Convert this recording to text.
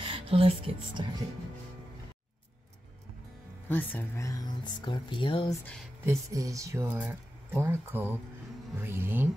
Let's get started. What's around, Scorpios? This is your oracle reading.